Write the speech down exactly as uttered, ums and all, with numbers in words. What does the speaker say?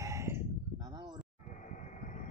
நான் தான் ஒரு.